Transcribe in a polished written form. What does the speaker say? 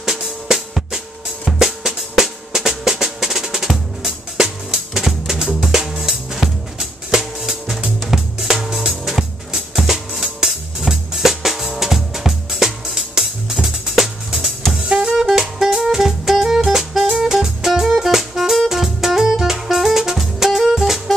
(no speech)